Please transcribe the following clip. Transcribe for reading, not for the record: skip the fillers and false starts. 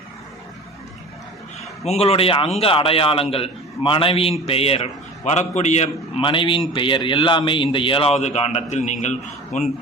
உங்களுடைய அங்க அடையாளங்கள், மனைவியின் பெயர், வரக்கூடிய மனைவியின் பெயர் எல்லாமே இந்த ஏழாவது காண்டத்தில் நீங்கள்.